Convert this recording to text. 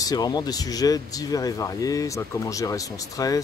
C'est vraiment des sujets divers et variés, comment gérer son stress.